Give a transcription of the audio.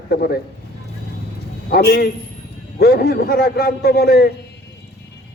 পারে। আমি গভীর ভারাক্রান্ত মনে।